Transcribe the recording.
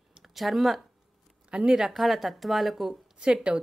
చర్మ అన్ని రకాల తత్వాలకు సెట్ అవుతుంది.